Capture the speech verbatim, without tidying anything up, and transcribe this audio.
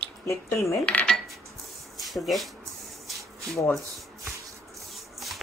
Little milk to get balls.